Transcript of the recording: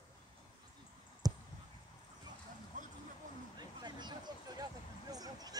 Ça fait deux fois que tu regardes, ça fait deux.